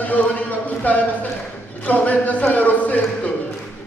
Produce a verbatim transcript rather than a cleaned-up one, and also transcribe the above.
ようには歌えません。ごめんなさい、ロセント。